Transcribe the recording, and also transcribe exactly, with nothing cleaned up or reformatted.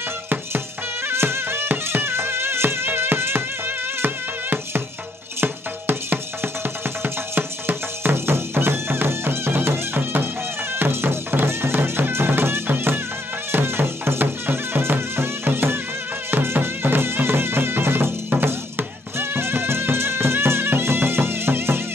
(no speech)